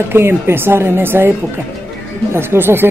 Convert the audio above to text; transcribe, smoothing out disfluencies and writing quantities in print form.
Que empezar en esa época. Las cosas.